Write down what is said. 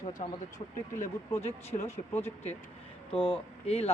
হচ্ছে আমাদের ছোট্ট একটি লেবুর প্রজেক্ট ছিল, সেই প্রজেক্টে তো এই।